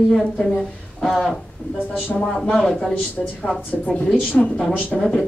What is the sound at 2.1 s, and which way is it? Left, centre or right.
Speech, centre.